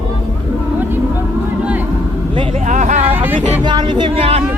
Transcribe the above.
เละเละมีทีมงานมีทีมงาน